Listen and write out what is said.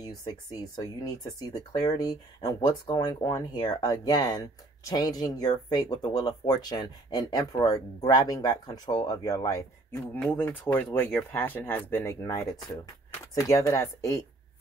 You succeed. So you need to see the clarity and what's going on here. Again, changing your fate with the Wheel of Fortune and Emperor, grabbing back control of your life. You moving towards where your passion has been ignited to. Together, that's 8.